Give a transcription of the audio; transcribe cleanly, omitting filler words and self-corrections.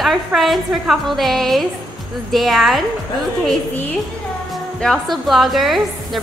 Our friends for a couple days. This is Dan, this is Casey. They're also bloggers. They're